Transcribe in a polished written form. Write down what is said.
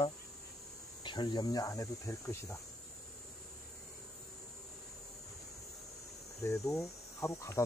별 염려 안 해도 될 것이다. 그래도 하루 가다.